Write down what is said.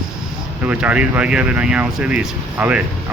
તો 40 ભાગ્યા 2, અહીંયા આવશે 20. હવે.